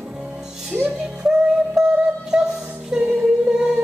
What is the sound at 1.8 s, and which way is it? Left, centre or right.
Music, centre.